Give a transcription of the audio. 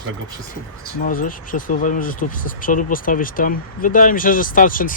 Można go przesuwać. Możesz przesuwać, możesz tu z przodu postawić tam. Wydaje mi się, że starczy.